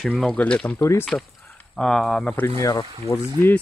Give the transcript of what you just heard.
Очень много летом туристов. Например, вот здесь.